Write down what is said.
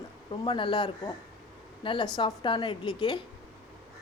ரொம்ப நல்லாயிருக்கும். நல்ல சாஃப்டான இட்லிக்கு.